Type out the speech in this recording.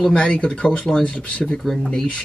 Emblematic of the coastlines of the Pacific Rim nations.